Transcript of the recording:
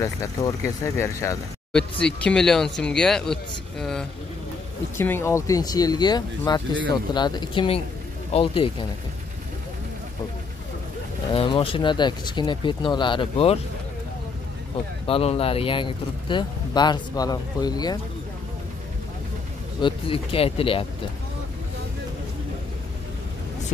To'g'ri kelsa berishadi. 32 million so'mga 2006-yilgi Matiz sotiladi. 2006 ekan. Xo'p. Mashinada kichkina petnolari bor. Xo'p, balonlari yangi turibdi. Bars balon qo'yilgan. 32 aytilyapti.